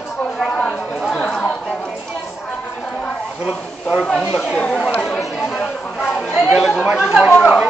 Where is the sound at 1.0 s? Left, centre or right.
Centre.